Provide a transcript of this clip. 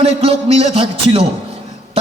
অনেক লোক মিলে থাকছিল।